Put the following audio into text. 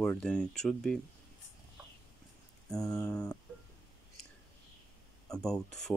Than it should be. About